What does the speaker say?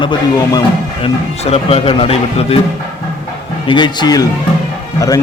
கணபதி ஹோமம் சிறப்பாக நடைபெற்றது. நிகழ்ச்சியில்.